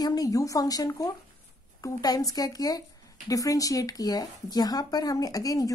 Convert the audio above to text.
हमने u function को 2 times क्या किया है, डिफ्रेंशिएट किया है। यहाँ पर हमने अगेन u।